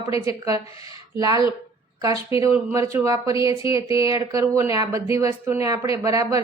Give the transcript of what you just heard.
આપણે જે લાલ કાશ્મીરી મરચું વાપરીએ છીએ તે એડ કરવું અને આ બધી વસ્તુને આપણે બરાબર.